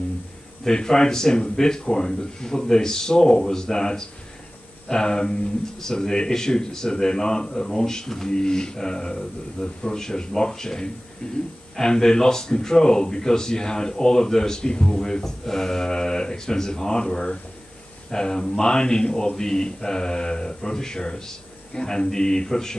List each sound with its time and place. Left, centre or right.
0.7 s speech: centre